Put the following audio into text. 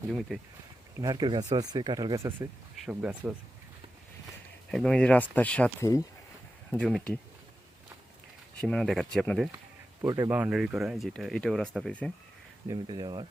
জমিতে নারকেল গাছও আছে, কাঁঠাল গাছ আছে, সব গাছও আছে। একদম এই যে রাস্তার সাথেই জমিটি, সীমানা দেখাচ্ছি আপনাদের, পুরোটাই বাউন্ডারি করা, যেটা এটাও রাস্তা পেয়েছে জমিতে যাওয়ার।